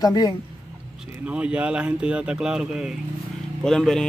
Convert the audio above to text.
También. Sí, no, ya la gente ya está claro que pueden venir.